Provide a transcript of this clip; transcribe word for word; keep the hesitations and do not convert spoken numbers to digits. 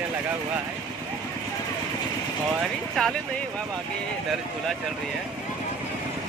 लगा हुआ है और अभी चालू नहीं हुआ, बाकी इधर झूला चल रही है।